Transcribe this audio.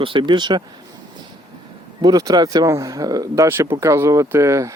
Все більше. Буду старатися вам далі показувати.